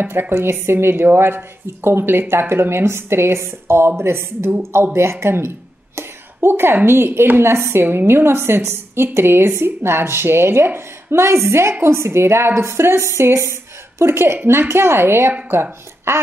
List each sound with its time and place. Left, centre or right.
0.0 s a woman's voice: right